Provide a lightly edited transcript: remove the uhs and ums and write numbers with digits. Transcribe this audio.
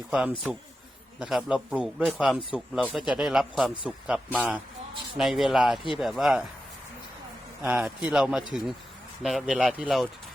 ความสุข นะครับ เราปลูกด้วยความสุขเราก็จะได้รับความสุขกลับมา ในเวลาที่แบบว่าที่เรามาถึงนะครับเวลาที่เรา